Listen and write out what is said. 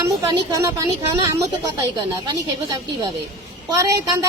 আম্মু পানি খাও না, পানি খাও না। আম্মু তো কথাই কয় না, পানি খাইবো কিভাবে? পরে কান্দা।